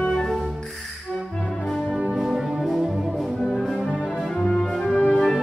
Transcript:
(no speech)